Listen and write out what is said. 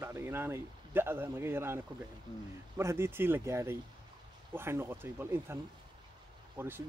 Dhacday inaanay da'da naga yar aanay ku dhicin. Mar haddii tii la gaadhay, waxay noqotay bal intan qorisu.